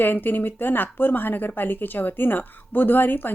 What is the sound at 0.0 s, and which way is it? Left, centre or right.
Speech, left.